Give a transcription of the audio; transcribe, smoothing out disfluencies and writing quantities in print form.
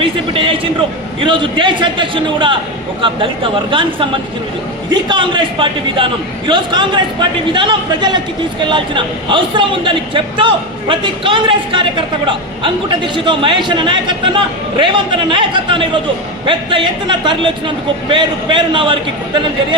BC బిడ్డ చేసిండ్రు. ఈరోజు దేశ అధ్యక్షుని కూడా ఒక దళిత వర్గానికి సంబంధించిన. ఇది కాంగ్రెస్ పార్టీ విధానం. ఈరోజు కాంగ్రెస్ పార్టీ విధానం ప్రజలకి తీసుకెళ్లాల్సిన అవసరం ఉందని చెప్తూ ప్రతి కాంగ్రెస్ కార్యకర్త కూడా అంకుట దీక్షతో మహేష్ అన్న నాయకత్వాన, రేవంత్ అన్న నాయకత్వాన్ని ఈరోజు పెద్ద ఎత్తున తరలివచ్చినందుకు పేరు పేరున వారికి కృతజ్ఞతలు.